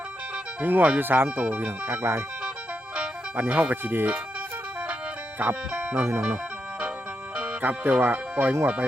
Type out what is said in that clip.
มีงัวอยู่สามตัวพี่น้อง คักหลาย บัดนี้เฮาก็สิได้กลับเนาะพี่น้องเนาะ กลับแต่ว่าปล่อยงัวไป